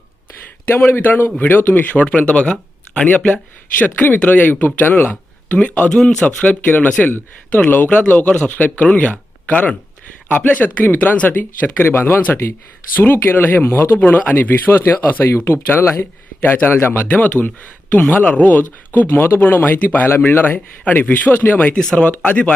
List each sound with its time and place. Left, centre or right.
0.9 s speech: left
4.9 s speech: left
5.5 s speech: left
5.9 s speech: centre
6.2 s speech: left
14.0 s speech: left
14.7 s speech: left
17.1 s speech: left
18.9 s speech: left
21.8 s speech: centre